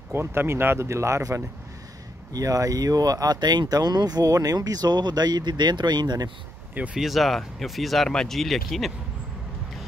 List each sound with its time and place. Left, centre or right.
0.1 s speech: right
6.7 s speech: right
7.0 s speech: centre